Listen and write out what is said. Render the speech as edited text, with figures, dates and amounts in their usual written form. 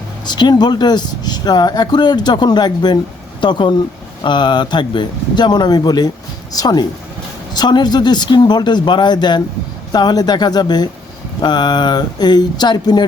Screen voltage accurate যখন রাখবেন তখন থাকবে। যেমন আমি বলি সনির যদি স্ক্রিন ভোল্টেজ বাড়ায় দেন তাহলে দেখা যাবে এই 4 পিনের।